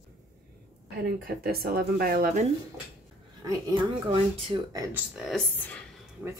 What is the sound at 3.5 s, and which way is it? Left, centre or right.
Speech, centre.